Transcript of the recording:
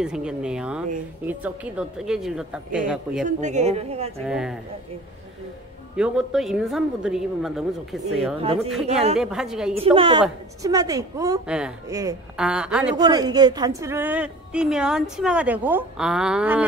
생겼네요. 네. 이게 조끼도 뜨개질로 딱 돼갖고 예쁘고. 손뜨개로 해가지고. 예. 예. 요것도 임산부들이 입으면 너무 좋겠어요. 예, 너무 특이한데 바지가 이게 똥꼬가. 치마도 있고. 예. 예. 아, 안에 이거는 이게 단추를 띄면 치마가 되고. 아.